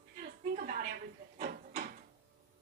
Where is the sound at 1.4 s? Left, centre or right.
Right.